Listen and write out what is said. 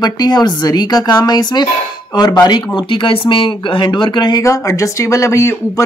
पट्टी है और जरी का काम है इसमें और बारीक मोती का इसमें हैंडवर्क रहेगा। एडजस्टेबल है भाई, ये ऊपर।